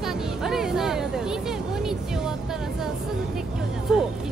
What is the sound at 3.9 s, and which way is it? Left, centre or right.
Speech, centre.